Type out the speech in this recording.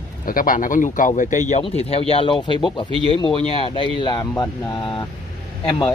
Rồi các bạn nào có nhu cầu về cây giống thì theo Zalo, Facebook ở phía dưới mua nha. Đây là mận.